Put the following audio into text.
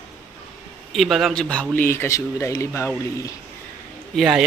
ही बघा आमची भावली कशी उभी राहिली भावली. ही आहे.